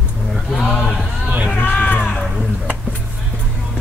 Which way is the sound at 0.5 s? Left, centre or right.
Centre.